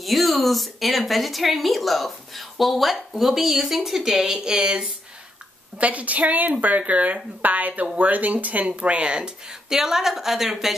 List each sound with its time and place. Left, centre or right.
0.0 s a woman's voice: centre
5.8 s a woman's voice: right; by 10.8 s centre